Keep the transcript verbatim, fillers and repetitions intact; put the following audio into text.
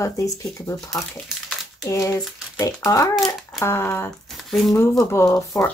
About these peekaboo pockets is they are uh, removable for